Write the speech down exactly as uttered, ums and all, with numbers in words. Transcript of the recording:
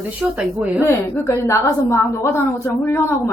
쉬었다 이거예요? 네, 그러니까 이제 나가서 막 노가다 하는 것처럼 훈련하고 막.